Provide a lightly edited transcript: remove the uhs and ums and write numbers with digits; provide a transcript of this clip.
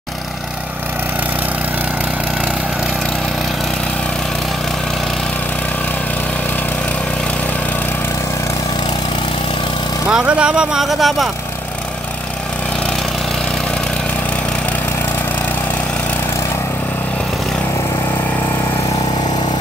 मागं दाबा, मागं दाबा.